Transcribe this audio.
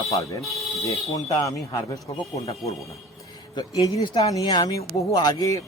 পারবেন যে কোনটা আমি হারভেস্ট করব, কোনটা করব না। তো এই জিনিসটা নিয়ে আমি বহু আগে